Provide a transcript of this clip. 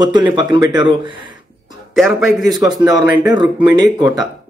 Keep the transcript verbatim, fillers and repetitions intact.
పొత్తుల్ని పక్కన పెట్టారు. తెరపైకి తీసుకొస్తుంది ఎవరినంటే రుక్మిణి కోట.